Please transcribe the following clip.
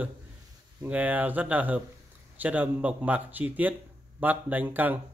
Nghe rất là hợp, chất âm mộc mạc chi tiết, bass đánh căng.